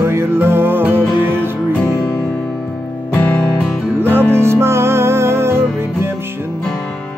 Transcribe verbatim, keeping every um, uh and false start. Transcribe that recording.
Your love is real. Your love is my redemption.